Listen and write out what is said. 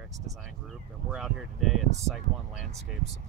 Design Group, and we're out here today at SiteOne Landscape.